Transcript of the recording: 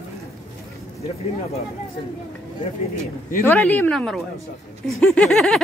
ديرها في اليمنى بابا، ديرها في اليمين. ورا اليمنى مروه.